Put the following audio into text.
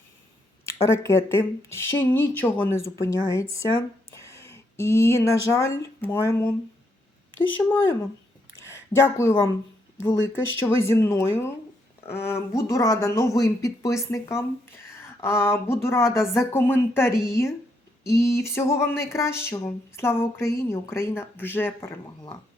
Ракети, ще нічого не зупиняється. І, на жаль, маємо те, що маємо. Дякую вам велике, що ви зі мною. Буду рада новим підписникам. Буду рада за коментарі. І всього вам найкращого. Слава Україні! Україна вже перемогла.